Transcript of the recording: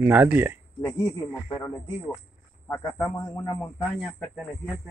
Nadie. Lejísimo, pero les digo, acá estamos en una montaña perteneciente.